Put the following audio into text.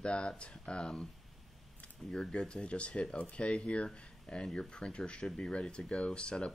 That you're good to just hit OK here, and your printer should be ready to go set up.